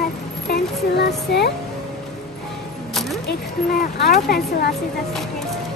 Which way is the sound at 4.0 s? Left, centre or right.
Left.